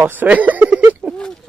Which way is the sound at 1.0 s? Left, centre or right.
Right.